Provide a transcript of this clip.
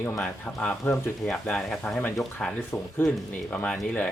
ออกมาเพิ่มจุดขยับได้นะครับทำให้มันยกขาได้สูงขึ้นนี่ประมาณนี้เลย